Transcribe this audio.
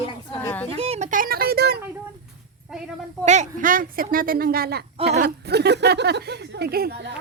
Sige, magkain na kayo doon. Kayo naman po. Pe, ha? Set natin ang gala. Charot. Sige.